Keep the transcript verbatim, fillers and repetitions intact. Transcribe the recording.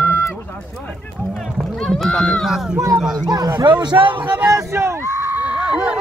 سیاوش هم خبر سیاوش.